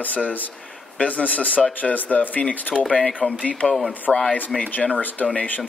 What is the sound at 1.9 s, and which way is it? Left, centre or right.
Speech, left.